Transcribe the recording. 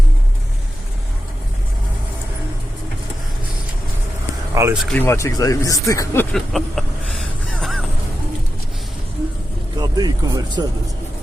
Ależ klimacik zajebisty, kurwa. Kadyjku Mercedes.